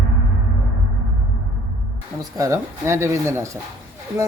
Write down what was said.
നമസ്കാരം, ഞാൻ രവീന്ദ്രൻ ആശാൻ. ഇന്ന്